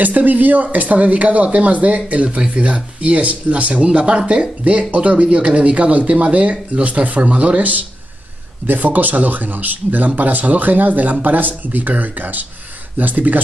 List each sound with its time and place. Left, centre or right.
0.0 s speech: right